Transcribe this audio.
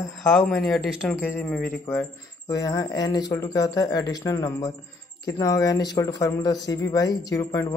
How many additional gauges may be required. तो यहाँ N equal to क्या होता है, एडिशनल नंबर कितना होगा, N equal to formula CV by 0.1।